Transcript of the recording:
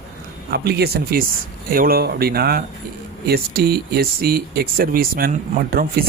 Application fees எவ்வளோ அப்படின்னா, ST, SC, X serviceman மற்றும்.